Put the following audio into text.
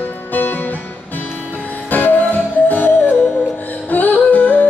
Ooh.